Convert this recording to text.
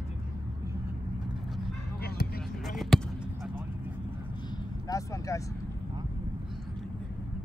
Last one, guys.